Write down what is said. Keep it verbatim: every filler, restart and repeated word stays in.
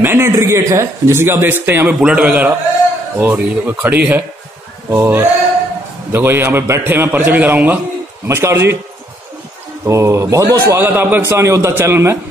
Main entry gate है, जैसे कि आप देख सकते हैं यहाँ पे बुलेट वगैरह, और ये देखो खड़ी है। और देखो ये यहाँ पे बैठे, मैं परिचय भी कराऊंगा। नमस्कार जी, तो बहुत बहुत स्वागत है आपका किसान योद्धा चैनल में।